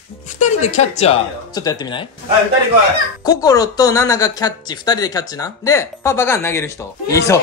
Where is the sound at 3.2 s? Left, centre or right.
Centre.